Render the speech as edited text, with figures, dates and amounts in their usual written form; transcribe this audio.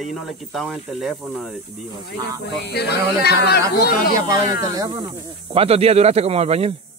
Ahí no le quitaban el teléfono, dijo así. Pero le echaron rápido, todo el día para ver el teléfono. ¿Cuántos días duraste como albañil?